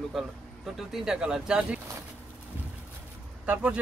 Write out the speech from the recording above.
Blue colour, total তিনটা colour. Charging. তারপর।